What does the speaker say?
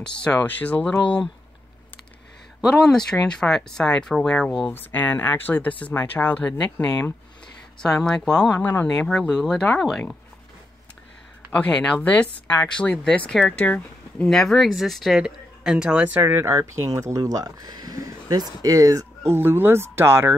So she's a little on the strange side for werewolves, and actually this is my childhood nickname. So I'm like, well, I'm going to name her Lula Darling. Okay, now this character never existed until I started RPing with Lula. This is Lula's daughter,